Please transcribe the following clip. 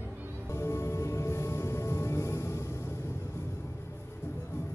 (no speech)